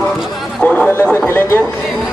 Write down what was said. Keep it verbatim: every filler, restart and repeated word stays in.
कौशल्य से खेलेंगे।